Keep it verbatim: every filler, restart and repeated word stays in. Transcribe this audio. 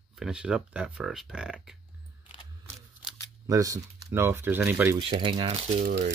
Finishes up that first pack. Let us know if there's anybody we should hang on to or